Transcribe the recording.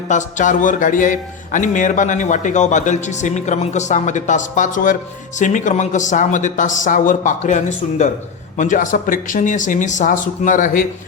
तास 4वर गाडी आहे आणि मेहरबान आणि वाटेगाव बादलची सेमी क्रमांक 6मध्ये तास 5वर, सेमी क्रमांक 6मध्ये तास 6वर पाखरे आणि सुंदर. म्हणजे असा प्रेक्षणीय सेमी 6 सुटणार आहे.